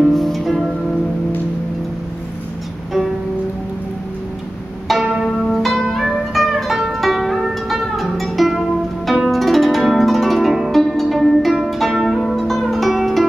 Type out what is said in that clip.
(no speech)